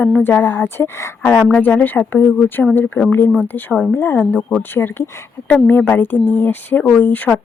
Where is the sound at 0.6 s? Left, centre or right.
Left.